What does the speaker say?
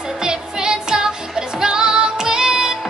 A different song. What is wrong with